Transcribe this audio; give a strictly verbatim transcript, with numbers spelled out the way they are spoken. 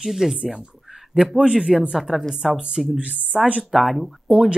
De dezembro. Depois de Vênus atravessar o signo de Sagitário, onde